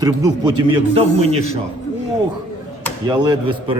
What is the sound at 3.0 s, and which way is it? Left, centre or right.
Speech, centre.